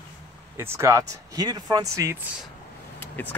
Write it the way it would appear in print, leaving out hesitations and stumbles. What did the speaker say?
It's got heated front seats. It's